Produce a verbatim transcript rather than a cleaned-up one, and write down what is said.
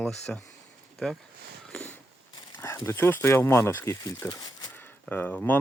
Так. До цього стояв мановський фільтр. Е, В